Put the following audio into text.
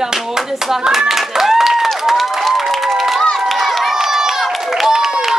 Ovdje svake nedelje.